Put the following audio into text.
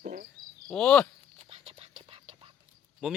โอ้ย